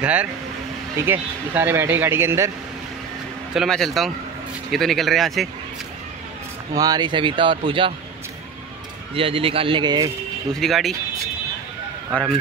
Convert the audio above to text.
घर, ठीक है। ये सारे बैठे गाड़ी के अंदर। चलो मैं चलता हूँ, ये तो निकल रहे हैं यहाँ से। वहाँ आ रही सविता और पूजा, जीजा जी निकालने गए दूसरी गाड़ी, और हम।